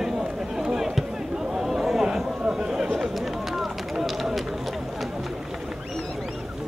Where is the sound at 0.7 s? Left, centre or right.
Centre.